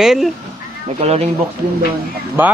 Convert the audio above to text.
May coloring box din doon. Ba?